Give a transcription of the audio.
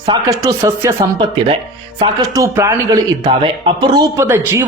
ಸಾಕಷ್ಟು ಸಸ್ಯ ಸಂಪತ್ತಿದೆ, ಸಾಕಷ್ಟು ಪ್ರಾಣಿಗಳು ಇದ್ದಾವೆ, ಅಪರೂಪದ ಜೀವ.